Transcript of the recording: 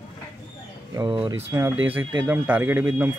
और इसमें आप देख सकते हैं एकदम टारगेट भी एकदम।